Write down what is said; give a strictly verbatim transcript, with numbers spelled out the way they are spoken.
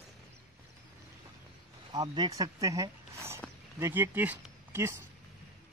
आप देख सकते हैं, देखिए किस किस।